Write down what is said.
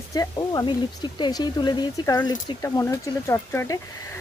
ও আমি লিপস্টিকটা এসেই তুলে দিয়েছি, কারণ লিপস্টিকটা মনে হচ্ছিল চটচটে।